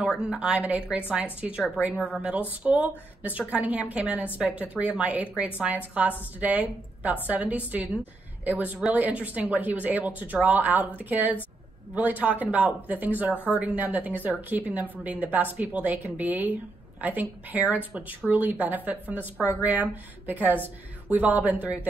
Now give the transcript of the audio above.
Norton. I'm an eighth grade science teacher at Braden River Middle School. Mr. Cunningham came in and spoke to three of my eighth grade science classes today, about 70 students. It was really interesting what he was able to draw out of the kids, really talking about the things that are hurting them, the things that are keeping them from being the best people they can be. I think parents would truly benefit from this program because we've all been through